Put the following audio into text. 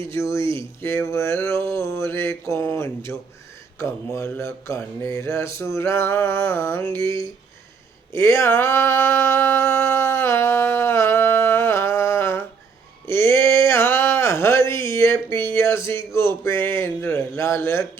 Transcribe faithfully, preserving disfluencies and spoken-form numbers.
જોઈ કેવરો રે કોંજો કમલ કનેર સુરાંગી. એ આ એ આ હરિયે પિયસી ગોપેન્દ્ર લાલ.